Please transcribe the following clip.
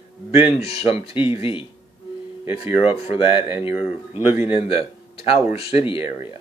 Binge some TV if you're up for that and you're living in the Tower City area.